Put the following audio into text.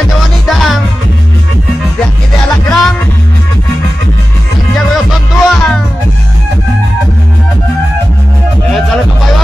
Bonita, de aquí de Alacrán, Santiago de Otondúa. Échale, compa.